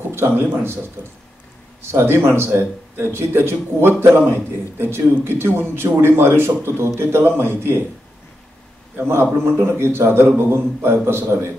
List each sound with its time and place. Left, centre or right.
0.1 s a man's voice: right
1.9 s a man's voice: right
9.0 s speech: right